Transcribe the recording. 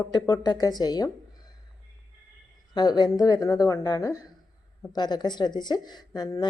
പൊട്ടിപ്പൊട്ടൊക്കെ ചെയ്യും, അത് വെന്ത് വരുന്നത് കൊണ്ടാണ്. അപ്പോൾ അതൊക്കെ ശ്രദ്ധിച്ച് നന്നായി.